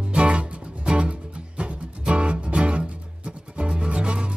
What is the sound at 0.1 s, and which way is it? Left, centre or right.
Music, right.